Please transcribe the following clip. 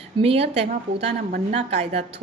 Mayor તેમાં પોતાના મનના કાયદા.